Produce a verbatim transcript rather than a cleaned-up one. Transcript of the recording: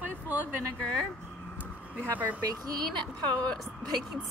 Full of vinegar. We have our baking powder, baking.